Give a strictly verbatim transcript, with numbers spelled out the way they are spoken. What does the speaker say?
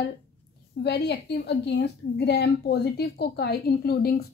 Very active against gram positive cocci including.